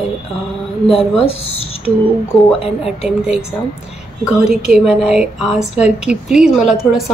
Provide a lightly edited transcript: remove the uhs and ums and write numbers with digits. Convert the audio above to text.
Nervous to go and attempt the exam. Gauri came and I asked her की please मला थोडं.